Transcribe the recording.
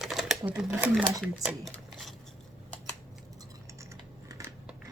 저도 무슨 맛일지.